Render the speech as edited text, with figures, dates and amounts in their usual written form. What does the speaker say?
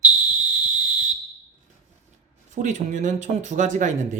소리 종류는 총 두 가지가 있는데요.